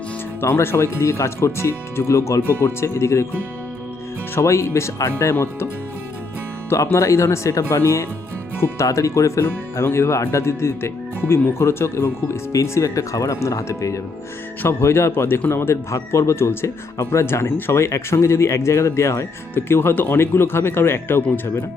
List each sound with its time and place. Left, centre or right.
0.4 s speech: left
4.4 s speech: left
6.9 s speech: left
12.0 s speech: left
13.7 s speech: left
14.6 s speech: left